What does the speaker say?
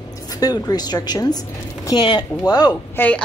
Food restrictions. Can't, whoa. Hey,